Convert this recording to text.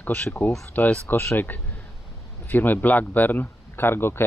Koszyków. To jest koszyk firmy Blackburn Cargo